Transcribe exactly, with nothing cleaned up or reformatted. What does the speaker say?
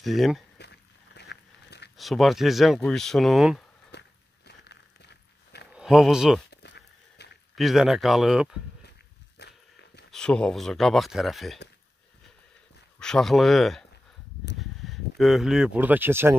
Deyim, Subarteziyan quyusunun hovuzu bir dənə qalıb, su hovuzu qabaq tərəfi. Uşaqlığı, böyüklüyü burada keçən.